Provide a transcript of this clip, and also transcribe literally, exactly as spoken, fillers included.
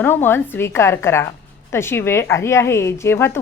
मनोमन स्वीकार करा. तशी वेळ आली आहे जेव्हा.